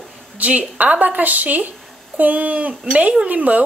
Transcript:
de abacaxi com meio limão.